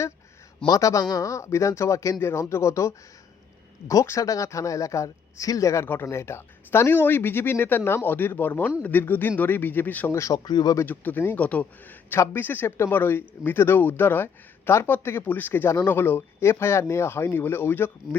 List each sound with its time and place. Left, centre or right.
0.7 s speech: left
5.8 s speech: left
10.1 s speech: left
10.3 s speech: left
10.8 s speech: left